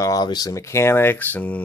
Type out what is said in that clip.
Obviously mechanics and